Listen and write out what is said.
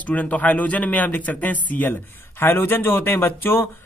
Student. तो halogen में हम लिख सकते हैं Cl। Halogen जो होते हैं बच्चों